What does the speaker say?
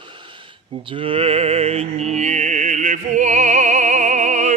Daignez les voir.